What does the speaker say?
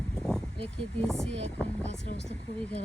রেখে দিয়েছি। এখন গাছের অবস্থা খুবই খারাপ।